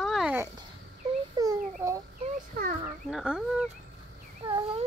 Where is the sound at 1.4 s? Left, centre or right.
Centre.